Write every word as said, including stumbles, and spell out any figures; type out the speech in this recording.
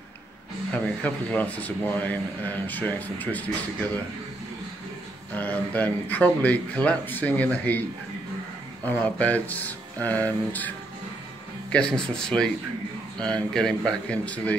Having a couple of glasses of wine and sharing some twisties together, and then probably collapsing in a heap on our beds and getting some sleep and getting back into the